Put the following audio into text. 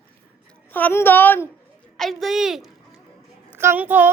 ผมโดนไอดี ของผม